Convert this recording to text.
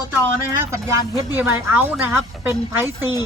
จอนะฮะสัญญาณ HDMI out นะครับ เป็น Type C.